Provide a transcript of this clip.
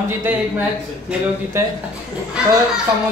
हम जीते एक मैच, ये लोग जीते तो समोसा।